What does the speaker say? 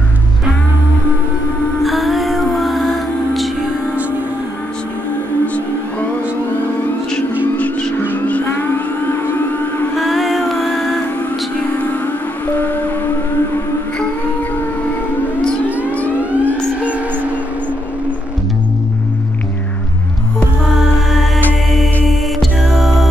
I want you. I want you. Why don't